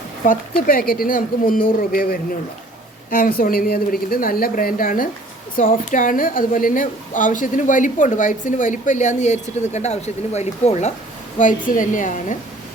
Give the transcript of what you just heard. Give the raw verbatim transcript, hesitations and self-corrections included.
പത്ത് പാക്കറ്റിന് നമുക്ക് മുന്നൂറ് രൂപയേ വരുന്നുള്ളൂ. ആമസോണിൽ നിന്ന് ഞാൻ മേടിക്കുന്നത്. നല്ല ബ്രാൻഡാണ്, സോഫ്റ്റാണ്. അതുപോലെ തന്നെ ആവശ്യത്തിന് വലിപ്പമുണ്ട്. വൈപ്സിന് വലിപ്പമില്ല എന്ന് വിചാരിച്ചിട്ട് നിൽക്കേണ്ട, ആവശ്യത്തിന് വലിപ്പമുള്ള വൈപ്സ് തന്നെയാണ്.